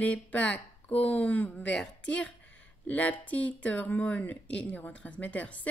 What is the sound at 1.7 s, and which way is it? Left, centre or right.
Speech, centre.